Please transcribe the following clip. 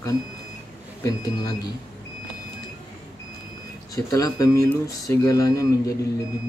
Penting lagi. Setelah pemilu, segalanya menjadi lebih.